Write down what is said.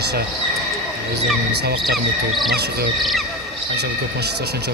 Өздөрүнүн сабактарын өтүп, машыгып, канчалык көп машыкса, ошончолук.